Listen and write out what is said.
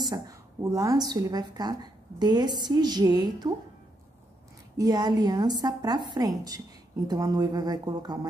O laço, ele vai ficar desse jeito e a aliança pra frente. Então, a noiva vai colocar uma